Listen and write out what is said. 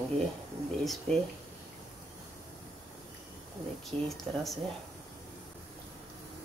Base पे देखिए इस तरह से।